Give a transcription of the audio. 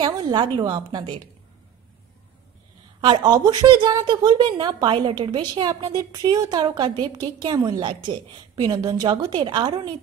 কেমন লাগলো আপনাদের? আর অবশ্যই জানাতে ভুলবেন না পাইলটের বেশে আপনাদের প্রিয় তারকা দেবকে কেমন লাগছে। বিনোদন জগতের আরও নিত্য